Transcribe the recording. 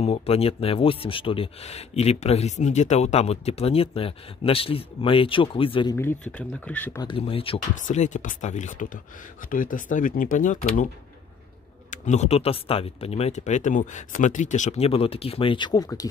Планетная 8, что ли, или прогресс, ну где-то вот там вот, где планетная, нашли маячок, вызвали милицию, прям на крыше падали маячок. Вы представляете, поставили кто-то. Кто это ставит, непонятно, но кто-то ставит, понимаете? Поэтому смотрите, чтобы не было таких маячков каких.